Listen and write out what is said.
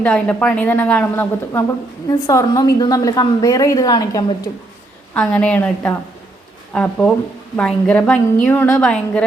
അതിന്റെ പണി തന്നെ കാണുമ്പോൾ നമുക്ക് സ്വർണം ഇതും തമ്മിൽ കമ്പയർ ചെയ്ത് കാണിക്കാൻ പറ്റും. അങ്ങനെയാണ് കേട്ടോ. അപ്പോൾ ഭയങ്കര ഭംഗിയാണ്, ഭയങ്കര.